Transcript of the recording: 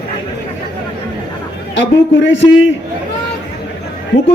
Abu Qureshi Mukund.